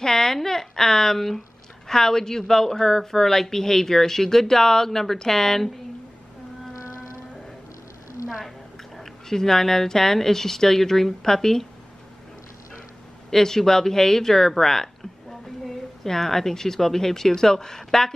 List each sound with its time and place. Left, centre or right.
0.0 s a woman's voice: centre
9.0 s speech: centre
13.3 s a woman's voice: centre